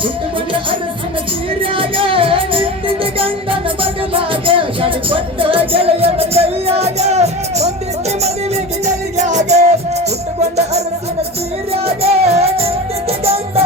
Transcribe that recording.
ಉಟ್ಟುಕೊಂಡ ಅರಸಿನ ಸೀರ್ಯಾಗ ನಿಂತಿದ್ದ ಗಂಡನ ಬಗಲಾಗ, ಗಾಡಿ ಕೊಟ್ಟ ಗೆಳೆಯನ ಕೈಯಾಗ, ಬಂದಿದ್ದ ಮದುವೆಗೆ ಗಳಿಗ್ಯಾಗ. ಉಟ್ಟುಕೊಂಡ ಅರಸಿನ ಸೀರ್ಯಾಗ ನಿಂತಿದ್ದ ಗಂಡನ.